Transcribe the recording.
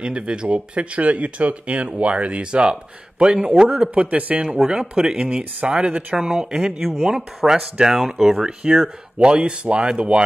Individual picture that you took and wire these up. But in order to put this in, we're going to put it in the side of the terminal, and you want to press down over here while you slide the wire.